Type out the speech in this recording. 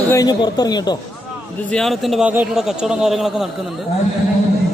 കഴിഞ്ഞ് പുറത്തിറങ്ങി കേട്ടോ. ഇത് സിയാറത്തിന്റെ ഭാഗമായിട്ടുള്ള കച്ചവടം കാര്യങ്ങളൊക്കെ നടക്കുന്നുണ്ട്.